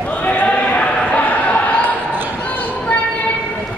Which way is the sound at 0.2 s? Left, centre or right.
Left.